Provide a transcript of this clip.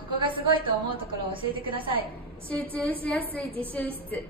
ここがすごいと思うところを教えてください。集中しやすい自習室。